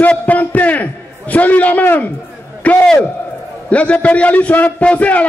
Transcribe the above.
Ce pantin, celui-là même que les impérialistes ont imposé à la